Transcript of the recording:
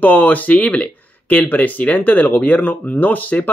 Imposible que el presidente del gobierno no sepa.